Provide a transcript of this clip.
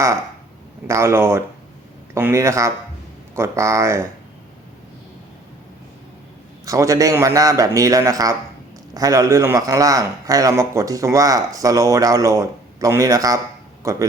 ดาวน์โหลด ตรงนี้นะครับ กดไป เขาจะเด้งมาหน้าแบบนี้แล้วนะครับ ให้เราเลื่อนลงมาข้างล่าง ให้เรามากดที่คำว่า slow download ตรงนี้นะครับ กดไป